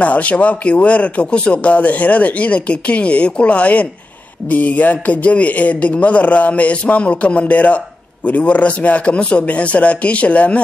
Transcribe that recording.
Al-Shabaabkii weerarka kusoo qaaday xerada ciidanka Kenya ay ku lahaayeen deegaanka Jabi ee degmada Raame ee ismaamulka Mandheera. Weli war rasmi ah kama soo bixin saraakiisha laamaha.